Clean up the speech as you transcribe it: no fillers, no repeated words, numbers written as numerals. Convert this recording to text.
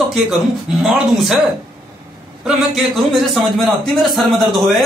तो क्या करूं, मार दूं उसे। अरे मैं क्या करूं, मेरे समझ में ना आती, मेरे सर में दर्द होए।